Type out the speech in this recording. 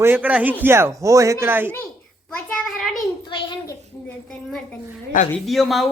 એકડા શીખ્યા હો એકડા. નહીં, 50 વાર અડીને તોય હેન કે તને મરતા નહીં આવડે. આ વિડીયોમાં.